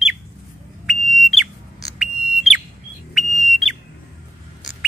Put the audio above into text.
(no speech)